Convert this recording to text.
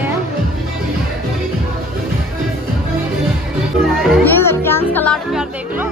ये इधर कियांश का लाड प्यार देख लो।